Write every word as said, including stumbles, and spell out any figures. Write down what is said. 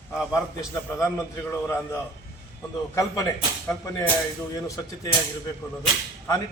ಆ, ಭಾರತ ದೇಶದ ಪ್ರಧಾನಮಂತ್ರಿಗಳವರ ಒಂದು ಒಂದು ಕಲ್ಪನೆ ಕಲ್ಪನೆ ಇದು ಏನು ಸ್ವಚ್ಛತೆಯಾಗಿರಬೇಕು ಅನ್ನೋದು. ಆ ನಿಟ್ಟಿನಲ್ಲಿ.